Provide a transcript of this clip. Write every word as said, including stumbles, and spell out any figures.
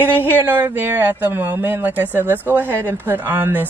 Neither here nor there at the moment. Like I said, let's go ahead and put on this.